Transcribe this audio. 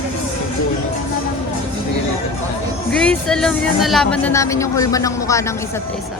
Guys, alam niyo, nalaman na namin yung hulma ng mukha ng isa't isa.